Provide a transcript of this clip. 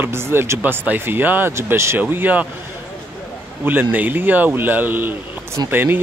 الجبة السطايفيه، الجبة الشاويه، ولا النايليه، ولا القسنطينيه.